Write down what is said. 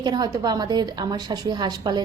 এখানে হয়তো বা আমার শাশুড়ি হাঁস পালে।